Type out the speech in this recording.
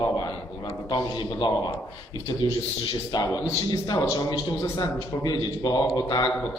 Albo to mi się nie podoba. I wtedy już jest, że się stało. Nic się nie stało, trzeba umieć to uzasadnić, powiedzieć, bo tak, bo